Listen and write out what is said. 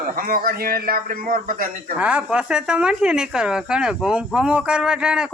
હમો કરીએ એટલે આપણે મોર બધા નીકળે. હા, પછી તો મળીએ નીકળવા ઘણે હમો કરવા ટાણે.